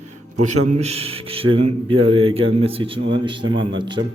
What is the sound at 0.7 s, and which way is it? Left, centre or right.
A man's voice, right.